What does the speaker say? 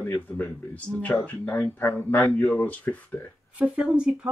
Any of the movies. They're charging £9, €9.50. For films you